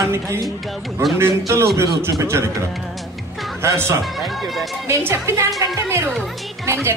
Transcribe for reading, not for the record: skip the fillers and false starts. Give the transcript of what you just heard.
దానికి రెండింతలు మీరు చూపించారు ఇక్కడ. Hats off. మేము చెప్పిన దానికంటే మీరు మేము.